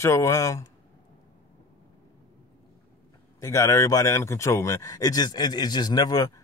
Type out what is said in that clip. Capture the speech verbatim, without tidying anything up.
Control, huh? They got everybody under control, man. It just, it, it just never.